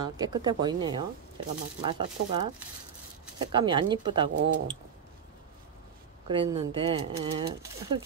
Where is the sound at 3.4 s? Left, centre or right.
Centre.